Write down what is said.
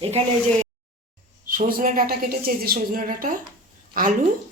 এখানে এই যে সজনে ডাঁটা কেটেছে, এই যে সজনে ডাঁটা, আলু।